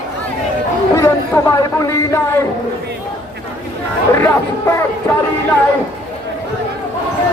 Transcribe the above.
বীরেন তোমায় বলি নাই, রাজপথ ছাড়ি নাই।